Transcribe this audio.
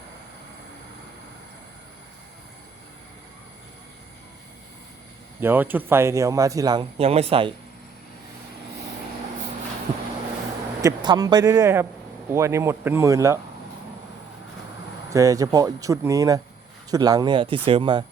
เดี๋ยวชุดไฟเดี๋ยวมาทีหลังยังไม่ใส่ เก็บทำไปเรื่อยๆครับโอ้อันนี้หมดเป็นหมื่นแล้ว เฉพาะชุดนี้นะ ชุดหลังเนี่ยที่เสริมมา